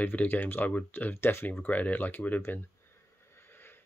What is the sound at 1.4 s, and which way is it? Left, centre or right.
Speech, left.